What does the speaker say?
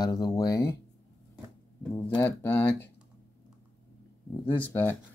Out of the way. Move that back. Move this back.